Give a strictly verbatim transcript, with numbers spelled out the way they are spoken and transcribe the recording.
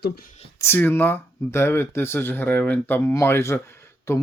Ціна дев'ять тисяч гривень, там майже.